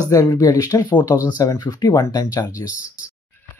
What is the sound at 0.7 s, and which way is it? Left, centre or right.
Speech, left.